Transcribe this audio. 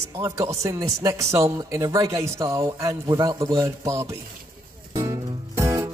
I've got to sing this next song in a reggae style and without the word Barbie.